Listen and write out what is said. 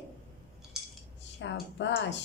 शाबाश।